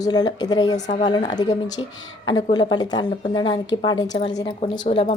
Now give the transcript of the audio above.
రోజులలో ఎదురయ్యే సవాళ్ళను అధిగమించి అనుకూల ఫలితాలను పొందడానికి పాటించవలసిన కొన్ని సులభ.